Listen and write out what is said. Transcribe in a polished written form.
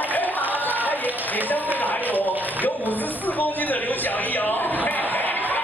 那也相对的还有54公斤的刘晓义哦。